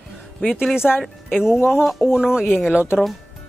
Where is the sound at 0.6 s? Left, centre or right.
Centre.